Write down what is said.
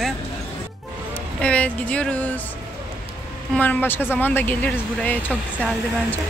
Evet, gidiyoruz. Umarım başka zaman da geliriz buraya. Çok güzeldi bence.